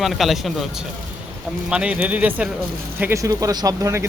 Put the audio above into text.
Collection রয়েছে, মানে ready ড্রেসের থেকে শুরু করে সব ধরনের।